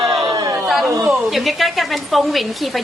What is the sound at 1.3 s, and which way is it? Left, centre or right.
A woman's voice, centre.